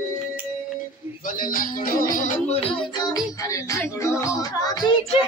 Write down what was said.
भले लाकड़ो।